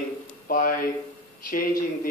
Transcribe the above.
By changing the